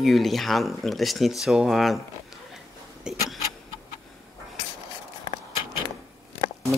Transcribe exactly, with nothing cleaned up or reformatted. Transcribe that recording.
Jullie gaan, dat is niet zo. Uh,